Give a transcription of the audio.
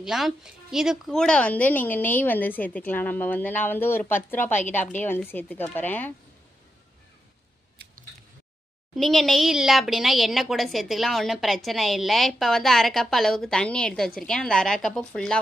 இது கூட வந்து நீங்கள் நெய் வந்து சேர்த்துக்கலாம். நான் வந்து ஒரு 10 ரூபா பாக்கெட் அப்படியே வந்து சேர்த்துக்க போகிறேன். நீங்கள் நெய் இல்லை அப்படின்னா எண்ணெய் கூட சேர்த்துக்கலாம், ஒன்றும் பிரச்சனை இல்லை. இப்போ வந்து அரை கப் அளவுக்கு தண்ணி எடுத்து வச்சுருக்கேன். அந்த அரை கப்பு ஃபுல்லாக